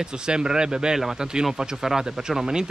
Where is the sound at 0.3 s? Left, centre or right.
Right.